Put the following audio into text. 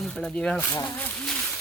પેલા જે.